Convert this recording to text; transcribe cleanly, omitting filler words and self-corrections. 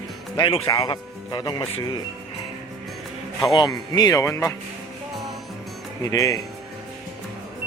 ได้ลูกสาวครับ เราต้องมาซื้อ ผ้าอ้อมมีเหรอมันปะ นี่เด้